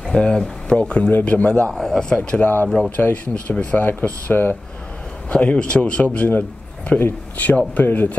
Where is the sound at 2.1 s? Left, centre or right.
Left.